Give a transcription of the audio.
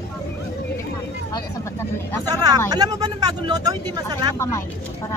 Ay, sandali. Asan yung Masarap. kamay? Alam mo ba ng bagong luto, hindi masarap? Asan yung kamay? Para